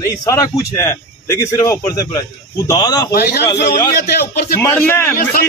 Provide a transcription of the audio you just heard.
नहीं, सारा कुछ है, लेकिन सिर्फ ऊपर से प्रेशर है। खुदा दा खौफ कर लो यार, ऊपर से मरना है।